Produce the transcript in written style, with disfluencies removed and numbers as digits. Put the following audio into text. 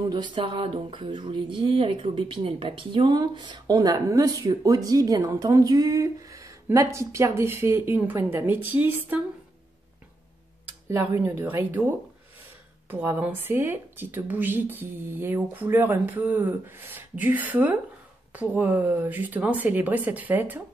D'Ostara, donc je vous l'ai dit, avec l'aubépine et le papillon. On a Monsieur Audi, bien entendu. Ma petite pierre des fées et une pointe d'améthyste. La rune de Reido pour avancer. Petite bougie qui est aux couleurs un peu du feu pour justement célébrer cette fête.